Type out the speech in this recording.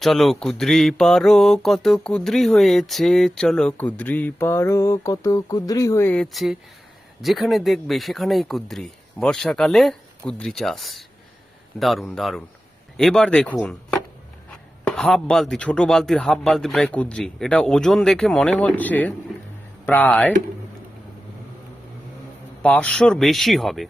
চলো কুদরি পারো কত কুদরি হয়েছে, চলো কুদরি পারো কত কুদরি হয়েছে। যেখানে দেখবে সেখানেই কুদরি। বর্ষাকালে কুদরি চাষ দারুণ দারুণ। এবার দেখুন হাফ বালতি, ছোট বালতির হাফ বালতি প্রায় কুদরি। এটা ওজন দেখে মনে হচ্ছে প্রায় 500-র বেশি হবে।